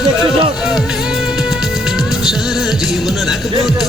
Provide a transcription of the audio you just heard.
সারা জীবন রাখবো।